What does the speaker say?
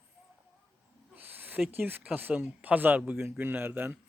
8 Kasım Pazar bugün günlerden.